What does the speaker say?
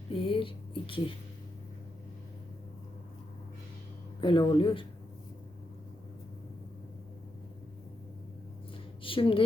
1, 2. Böyle oluyor. Şimdi.